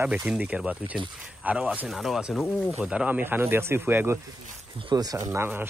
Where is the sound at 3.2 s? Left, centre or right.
Right.